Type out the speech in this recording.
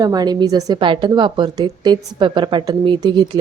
प्रमाणे मी जसे पॅटर्न वापरते तेच पेपर पॅटर्न मी इथे घेतले.